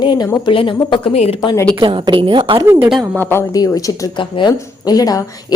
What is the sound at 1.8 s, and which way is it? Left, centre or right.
Speech, right.